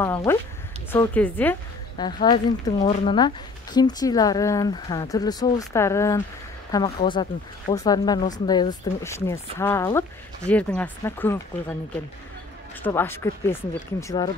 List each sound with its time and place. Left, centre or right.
0.0 s a woman's voice: centre
2.0 s speech: centre
12.8 s speech: centre